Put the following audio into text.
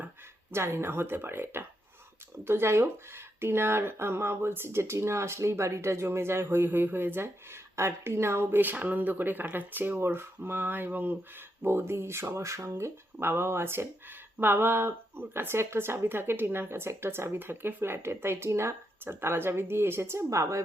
জানি না, হতে পারে এটা। তো যাই হোক, টিনার মা বলছে যে টিনা আসলেই বাড়িটা জমে যায়, হই হই হয়ে যায়। আর টিনাও বেশ আনন্দ করে কাটাচ্ছে ওর মা এবং বৌদি সবার সঙ্গে, বাবাও আছেন। বাবার কাছে একটা চাবি থাকে, টিনার কাছে একটা চাবি থাকে ফ্ল্যাটে, তাই টিনা তালা চাবি দিয়ে এসেছে। বাবা।